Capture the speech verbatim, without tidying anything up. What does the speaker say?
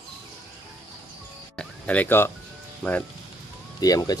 อะไรก็ มา เตรียมก็